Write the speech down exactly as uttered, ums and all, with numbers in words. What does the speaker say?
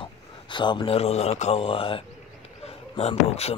सबने रोज़ा रखा हुआ है। मैं भूख से।